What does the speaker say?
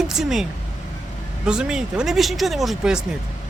Ціни. Розумієте? Вони більше нічого не можуть пояснити.